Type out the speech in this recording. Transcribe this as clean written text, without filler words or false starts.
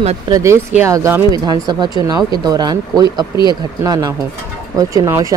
मध्य प्रदेश के आगामी विधानसभा चुनाव के दौरान कोई अप्रिय घटना न हो और चुनाव।